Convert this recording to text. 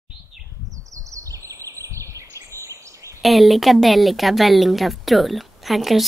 Ellika Dellika Vällingkastrull. Han kan.